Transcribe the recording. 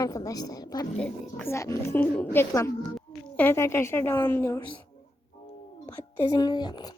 Arkadaşlar, patates kızartması reklam. Evet arkadaşlar, devam ediyoruz. Patatesimizi yaptım.